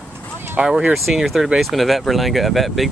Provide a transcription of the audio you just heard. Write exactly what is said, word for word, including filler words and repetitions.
All right, we're here, senior third baseman Yvette Berlanga. Yvette, big